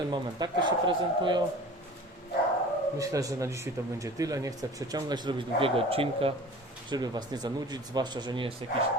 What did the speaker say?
Ten moment tak to się prezentują. Myślę, że na dzisiaj to będzie tyle. Nie chcę przeciągać, robić długiego odcinka, żeby Was nie zanudzić, zwłaszcza że nie jest jakiś